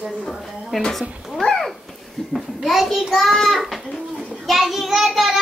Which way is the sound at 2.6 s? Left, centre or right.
Centre.